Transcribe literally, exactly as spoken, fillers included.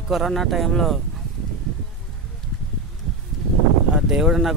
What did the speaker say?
Corona టైంలో ఆ దేవుడు నాకు.